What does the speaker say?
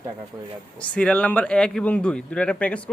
টাকা করে রাখবো। সিরিয়াল নাম্বার 1 এবং 2 দুটো একটা প্যাকেজ।